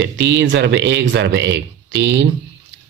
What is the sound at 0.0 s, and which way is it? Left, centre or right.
Speech, right.